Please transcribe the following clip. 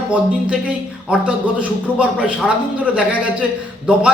পরদিন থেকেই, অর্থাৎ গত শুক্রবার প্রায় সারাদিন ধরে দেখা গেছে দফায়।